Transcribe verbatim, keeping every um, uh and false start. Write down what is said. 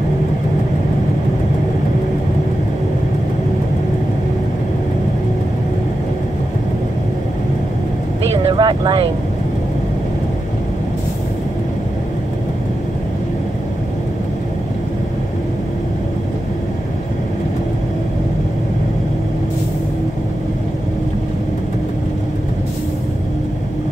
Be in the right lane.